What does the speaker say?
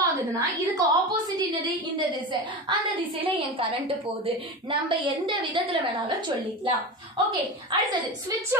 ஆகுதுன்னா இதுக்கு ஆப்போசிட் என்னது? இந்த திசை. அந்த திசையில என் கரண்ட் போகுது. நம்ம எந்த விதத்துல வேணாலும் சொல்லிக்கலாம். ஓகே, அடுத்தது ஸ்விட்ச்.